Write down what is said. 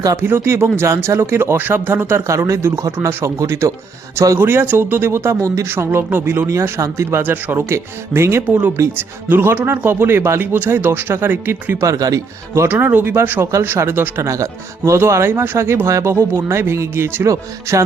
গাফিলতি এবং যান চালকের অসাবধানতার কারণে দুর্ঘটনা সংঘটিত। ছয়ঘরিয়া 14 দেবতা মন্দির সংলগ্ন বিলোনিয়া শান্তির বাজার সড়কে ভেঙে পড়ল ব্রিজ। দুর্ঘটনার কবলে বালি বোঝাই 10 টাকার একটি ট্রিপার গাড়ি। ঘটনা রবিবার সকাল 10:30 নাগাদ। গত 2.5 মাস আগে ভয়াবহ বন্যায় ভেঙে গিয়েছিল।